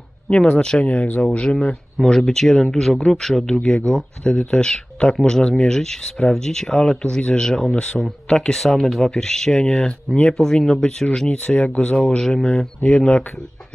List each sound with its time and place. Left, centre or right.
0.3 s speech: centre
2.0 s speech: centre